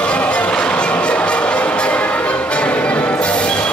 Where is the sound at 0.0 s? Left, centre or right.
Left.